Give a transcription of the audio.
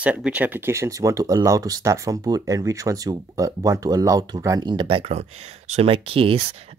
Set which applications you want to allow to start from boot and which ones you want to allow to run in the background. So in my case,